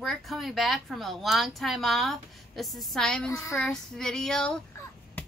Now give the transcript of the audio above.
We're coming back from a long time off. This is Simon's first video.